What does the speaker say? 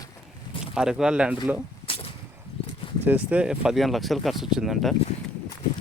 6 ఎకరాల ల్యాండ్లో చేస్తే 15 లక్షలు ఖర్చు వచ్చిందంట.